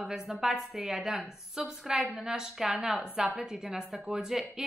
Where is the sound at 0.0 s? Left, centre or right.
Centre.